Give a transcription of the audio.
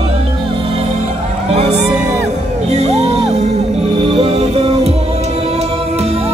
I said you were the one.